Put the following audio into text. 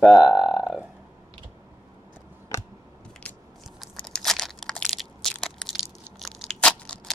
5.